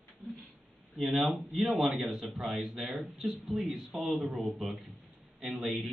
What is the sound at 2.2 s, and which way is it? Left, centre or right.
Speech, centre.